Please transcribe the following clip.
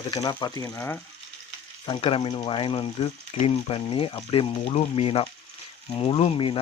அதுக்குன்னா பார்த்தீங்கன்னா சங்கரா மீன் வாங்கின்னு வந்து க்ளீன் பண்ணி அப்படியே முழு மீனாக.